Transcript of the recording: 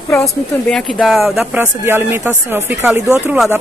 Próximo também aqui da praça de alimentação, fica ali do outro lado, a